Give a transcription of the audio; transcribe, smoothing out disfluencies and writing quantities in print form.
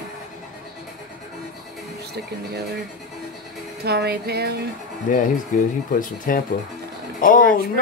They're sticking together. Tommy Pham. Yeah, he's good. He plays for Tampa. Oh, no.